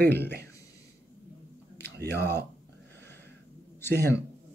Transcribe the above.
Grilli. Ja siihen.